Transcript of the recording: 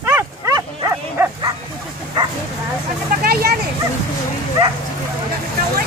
Para acá, Yane.